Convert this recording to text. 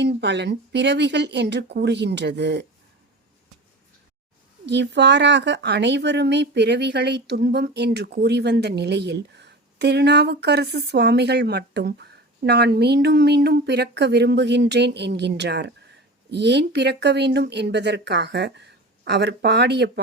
பலன் பிறவிகள் என்று கூறுகின்றது. இவ்வாறாக அனைவருமே பிறவிகளை துன்பம் என்று கூறி வந்த நிலையில் திருநாவுக்கரசு சுவாமிகள் மட்டும் நான் மீண்டும் மீண்டும் பிறக்க விரும்புகின்றேன் என்கின்றார். ஏன் பிறக்க வேண்டும் என்பதற்காக அவர் பாடிய.